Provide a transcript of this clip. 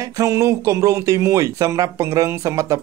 ក្នុងនោះគម្រោងទី1សម្រាប់ពង្រឹងសមត្ថ